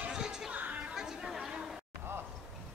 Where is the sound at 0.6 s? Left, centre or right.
Right.